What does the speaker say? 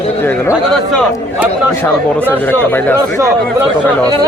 বিক্রি হয়ে গেল। বিশাল বড় সাইজের একটা বাইলা আছে, ছোট বাইলা আছে।